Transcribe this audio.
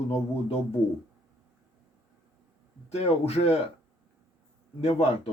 Нову добу. Те вже не варто.